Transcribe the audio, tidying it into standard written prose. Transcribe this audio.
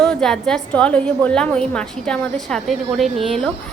যার যার স্টল, ওই যে বললাম ওই মাসিটা আমাদের সাথে করে নিয়ে এলো।